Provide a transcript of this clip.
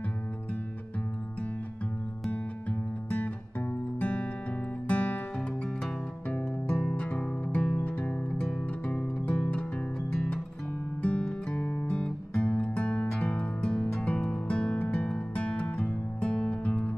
(no speech)